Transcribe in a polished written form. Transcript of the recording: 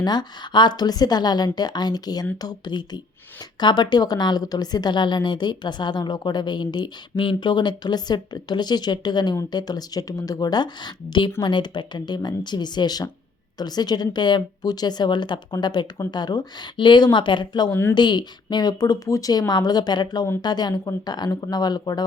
ఆ తులసి దళాలంటే ఆయనకి ఎంతో ప్రీతి. కాబట్టి ఒక 4 తులసి దళాలు అనేది ప్రసాదంలో కూడా వేయండి. మీ ఇంట్లో కానీ తులసి చెట్టు కానీ ఉంటే తులసి చెట్టు ముందు కూడా దీపం అనేది పెట్టండి. మంచి విశేషం. తులసి చెట్టుని పూజ చేసే వాళ్ళు తప్పకుండా పెట్టుకుంటారు. లేదు మా పెరట్లో ఉంది, మేము ఎప్పుడు పూజ మామూలుగా పెరట్లో ఉంటుంది అనుకున్న వాళ్ళు కూడా.